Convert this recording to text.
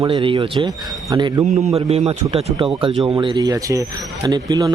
મળી રહ્યો છે અને ડૂમ નંબર 2માં છૂટા છૂટા વકલ જોવા મળી રહ્યા છે અને પિલો.